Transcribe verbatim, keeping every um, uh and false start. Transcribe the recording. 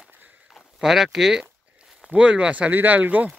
para que vuelva a salir algo.